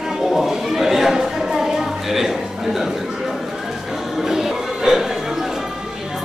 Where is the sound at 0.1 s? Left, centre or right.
Centre.